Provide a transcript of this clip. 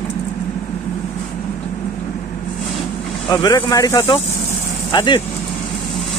Brake ମାରିଥ ତ ଆଦି।